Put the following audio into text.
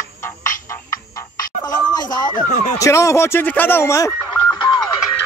Falando mais alto. Tirar uma voltinha de cada uma, né?